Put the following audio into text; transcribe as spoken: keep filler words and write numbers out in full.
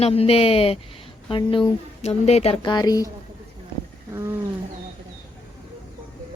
ನಮ್ಮದೇ ಹಣ್ಣು, ನಮ್ಮದೇ ತರಕಾರಿ. ಹಾಂ.